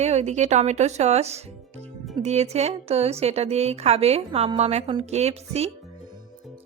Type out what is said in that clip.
ওইদিকে tomato sauce দিয়েছে, তো সেটা দিয়েই খাবে মাম্মাম এখন কেএফসি।